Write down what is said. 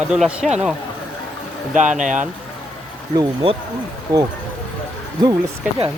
Madulas yan, oh. Daan na yan. Lumot. Oh. Dulas ka dyan.